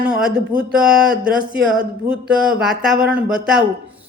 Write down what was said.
અદ્ભુત દ્રશ્ય, અદ્ભુત વાતાવરણ બતાવવું.